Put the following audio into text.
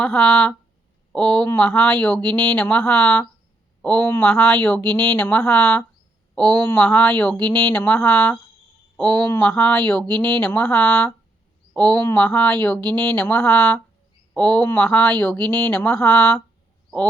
नमः. ॐ महायोगिने नमः. ॐ महायोगिने नमः. ॐ महायोगिने नमः. ॐ महायोगिने नमः. ॐ महायोगिने नमः. ॐ महायोगिने नमः.